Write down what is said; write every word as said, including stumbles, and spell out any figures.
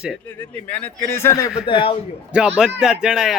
છે. જેટલી મહેનત કરી છે ને એ બધા આવજો. જો આ બધા જ જણા.